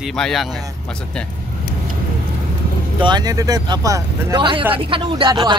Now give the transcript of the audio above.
Mayang ya, maksudnya. Doanya Dedet apa? Doanya tadi kan udah doanya.